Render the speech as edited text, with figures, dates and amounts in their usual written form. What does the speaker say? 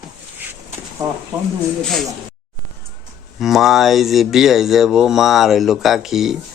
মা এই যে বিয়াই যাব, মা আর হইলো কাকি।